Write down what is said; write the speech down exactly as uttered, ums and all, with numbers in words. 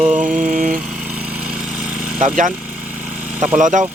Tawag dyan, Tapulao daw.